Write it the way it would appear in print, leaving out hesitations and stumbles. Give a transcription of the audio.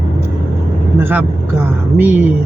นะครับ ก็มี